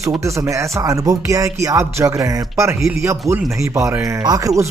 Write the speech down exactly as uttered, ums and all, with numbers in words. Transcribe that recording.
सोते समय ऐसा अनुभव किया है कि आप जग रहे हैं पर हिल या बोल नहीं पा रहे हैं? आखिर उस।